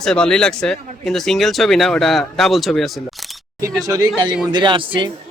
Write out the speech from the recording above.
ভালোই লাগছে, কিন্তু সিঙ্গেল ছবি না, ওটা ডাবল ছবি আছিল। সিদ্ধেশ্বরী কালী মন্দিরে আসছি।